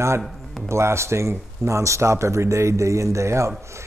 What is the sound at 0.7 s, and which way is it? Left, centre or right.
Speech, right.